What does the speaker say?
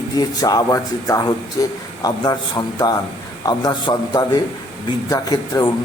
দিয়ে চাপ আছে তা হচ্ছে আপনার সন্তান, আপনার সন্তানের বিদ্যাক্ষেত্রে।